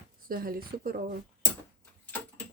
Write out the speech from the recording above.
Взагалі суперово.